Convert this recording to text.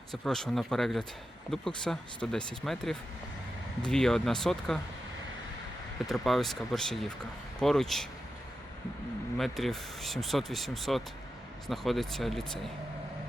Запрошую на перегляд дуплекса 110 метрів, 2,1 сотка, Петропавлівська Борщагівка. Поруч метрів 700-800 знаходиться ліцей.